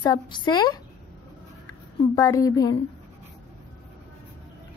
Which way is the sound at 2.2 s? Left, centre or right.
Centre.